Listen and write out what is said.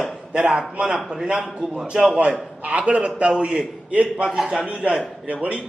ત્યારે આત્માના પરિણામ ખૂબ ઊંચા હોય, આગળ વધતા હોઈએ. એક પાછી ચાલ્યું જાય એટલે વળી.